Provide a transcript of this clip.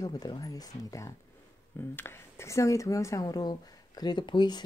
찍어보도록 하겠습니다. 특성이 동영상으로 그래도 보이스.